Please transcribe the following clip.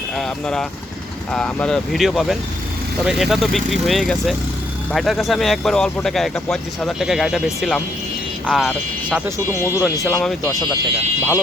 আপনারা আমার ভিডিও পাবেন। তবে এটা তো বিক্রি হয়ে গেছে। ভাইটার কাছে আমি একবার অল্প টাকায় একটা 35,000 টাকায় গাড়িটা বেচছিলাম, আর সাথে শুধু মজুরা নিয়েছিলাম আমি 10,000 টাকা। ভালো।